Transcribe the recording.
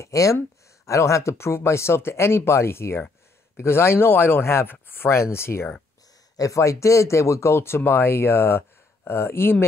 Him. I don't have to prove myself to anybody here because I know I don't have friends here. If I did, they would go to my email.